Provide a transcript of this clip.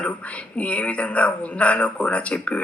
ఏ విధంగా ఉండాలో కూడా చెప్పి.